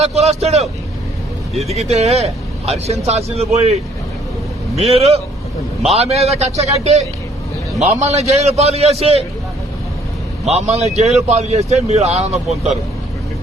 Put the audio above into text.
కులస్తుడు ఎదిగితే హర్షించాల్సింది పోయి మీరు మా మీద కక్ష కట్టి మమ్మల్ని జైలు పాలు చేస్తే మీరు ఆనందం పొందుతారు.